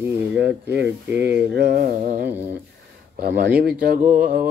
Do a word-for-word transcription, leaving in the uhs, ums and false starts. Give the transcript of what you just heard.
Tidak tercela. Famani bitago.